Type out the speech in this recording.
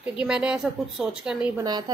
क्योंकि मैंने ऐसा कुछ सोच कर नहीं बनाया था।